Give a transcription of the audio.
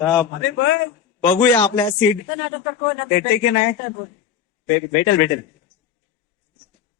बघूया आपल्या सीट भेटते की नाही. भेटेल भेटेल.